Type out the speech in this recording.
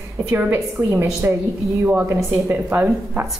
If you're a bit squeamish, though, you are going to see a bit of bone. That's